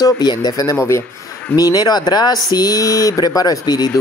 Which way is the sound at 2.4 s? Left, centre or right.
Left.